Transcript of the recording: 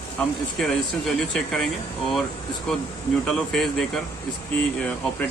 हम इसके resistance value check करेंगे और इसको न्यूट्रल और फेज देकर इसकी ऑपरेटिंग।